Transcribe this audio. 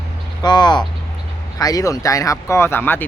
ก็ ใครที่สนใจนะครับ ก็สามารถติด